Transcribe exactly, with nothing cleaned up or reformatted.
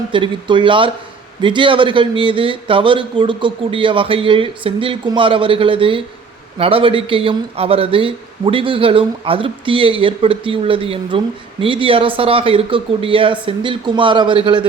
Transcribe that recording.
தெரிவித்துள்ளார். விஜய் அவர்கள் மீது தவறு கொடுக்கக்கூடிய வகையில் செந்தில்குமார் அவர்களது நடவடிக்கையும் அவரது முடிவுகளும் அதிருப்தியை ஏற்படுத்தியுள்ளது என்றும், நீதியரசராக இருக்கக்கூடிய செந்தில்குமார் அவர்களது.